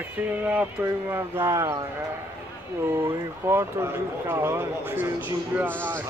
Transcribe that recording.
Aqui na turma do Encontro de Carro Antigo de.